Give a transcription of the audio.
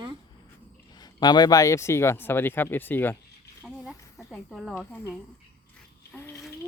มา bye bye FC ก่อน สวัสดีครับ FC ก่อน อันนี้ละเราแต่งตัวหล่อแค่ไหนอะ